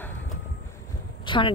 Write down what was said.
Trying to